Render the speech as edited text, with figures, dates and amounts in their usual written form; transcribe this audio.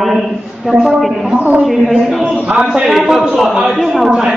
用個圓筒套住佢先，等個膠波跌落嚟之後就。